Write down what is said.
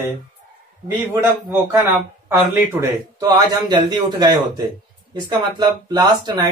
We would have woken up early today, तो आज हम जल्दी उठ गए होते। इसका मतलब लास्ट नाइट।